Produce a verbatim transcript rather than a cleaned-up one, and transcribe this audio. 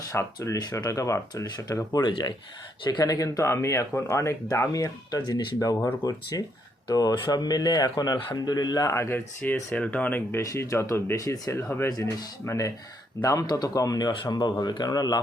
সাতচল্লিশশো টাকা বা আটচল্লিশশো টাকা পড়ে যায়। সেখানে কিন্তু আমি এখন অনেক দামি একটা জিনিস ব্যবহার করছি। তো সব মিলে এখন আলহামদুলিল্লাহ আগের চেয়ে সেলটা অনেক বেশি। যত বেশি সেল হবে জিনিস মানে দাম তত কম নেওয়া সম্ভব হবে, কেননা লাভ।